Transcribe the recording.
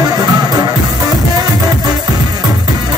(no speech)